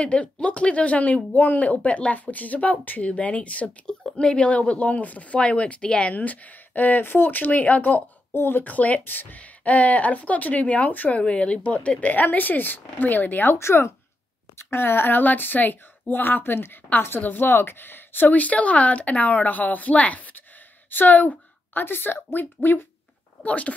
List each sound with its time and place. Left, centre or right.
0.0 s speech: left
6.1 s speech: left
8.3 s speech: left
9.4 s speech: left
13.6 s speech: left
14.6 s a woman's voice: left
21.8 s speech: left
23.4 s speech: left